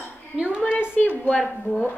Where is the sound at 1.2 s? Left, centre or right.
Centre.